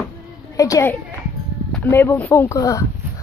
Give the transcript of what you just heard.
Hey Jay, I'm able phone call.